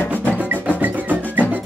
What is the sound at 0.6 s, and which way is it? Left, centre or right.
Music, right.